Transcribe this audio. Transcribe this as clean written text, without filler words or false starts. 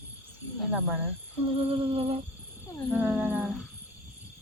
Ila mana.